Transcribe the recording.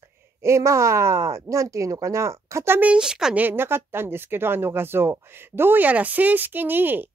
まあ、なんていうのかな。片面しかね、なかったんですけど、あの画像。どうやら正式に、